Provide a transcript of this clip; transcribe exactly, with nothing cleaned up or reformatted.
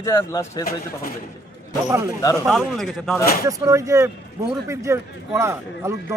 Last শেষ হয়েছে তখন বেরিয়েছে। দারুণ। দারুণ লেগেছে, দারুণ। বিশেষ করে ওই যে বহুরূপীর যে কড়া আলুর দম।